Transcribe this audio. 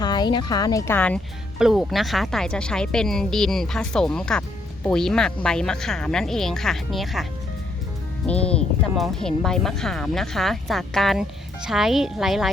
ช้นะคะในการปลูกนะคะต่ายจะใช้เป็นดินผสมกับปุ๋ยหมักใบมะขามนั่นเองค่ะนี่ค่ะ นี่จะมองเห็นใบมะขามนะคะ จากการใช้หลาย